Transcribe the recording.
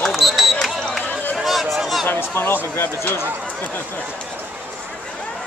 Every time he spun off and grabbed the jersey.